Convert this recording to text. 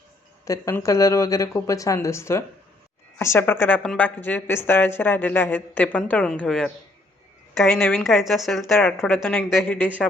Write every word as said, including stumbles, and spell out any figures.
ते पण कलर वगैरे खूपच छान दिसतो. अशा प्रकारे आपण बाकीचे पीस तळायचे राहिलेले आहेत ते पण तळून घेऊयात. काही नवीन खायचं असेल तर आठवड्यातून एकदा ही डिश.